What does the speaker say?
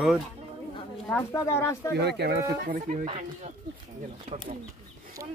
রাস্তা দাও, রাস্তা। কিভাবে ক্যামেরা সেট করে, কিভাবে।